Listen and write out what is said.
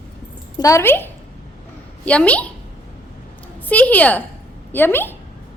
Darvi, yummy? See here, yummy.